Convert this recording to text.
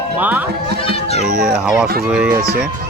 এই যে হাওয়া শুরু হয়ে গেছে।